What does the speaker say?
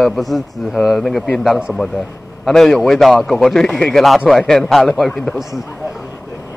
不是纸盒那个便当什么的，它那个有味道啊，狗狗就一个一个拉出来，现在拉的外面都是。